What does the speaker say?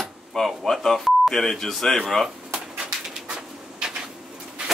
Bro, what the f did it just say, bro?